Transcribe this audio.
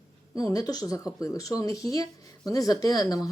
Ну, не то, що захопили, що у них є, вони за те намагаються.